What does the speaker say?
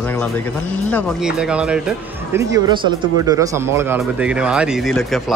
സാധനങ്ങളാണ്. നല്ല ഭംഗിയില്ലേ കാണാനായിട്ട്. എനിക്ക് ഓരോ സ്ഥലത്ത് പോയിട്ട് ഓരോ സംഭവങ്ങൾ കാണുമ്പോഴത്തേക്കിനും ആ രീതിയിലൊക്കെ.